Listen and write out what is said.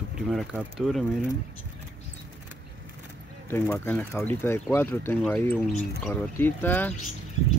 Su primera captura, miren. Tengo acá en la jaulita de 4, tengo ahí un corbatita.